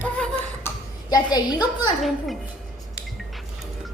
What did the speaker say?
야, 진짜 이것보다 좋은 폰 없어.